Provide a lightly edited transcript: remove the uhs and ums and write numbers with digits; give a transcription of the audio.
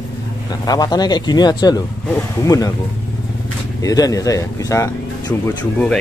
Nah, rawatannya kayak gini aja loh. Oh, gumun aku. Heran ya saya bisa jumbo-jumbo kayak.